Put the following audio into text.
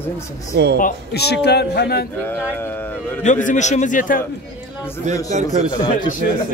Aa, ışıklar hemen. Yok, bizim ışığımız yeter. Renkler karıştı.